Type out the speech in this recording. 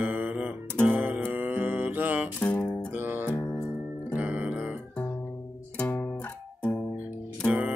Da, da, da, da, da, da.